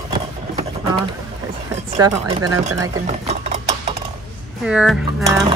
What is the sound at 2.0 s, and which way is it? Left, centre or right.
Speech, centre.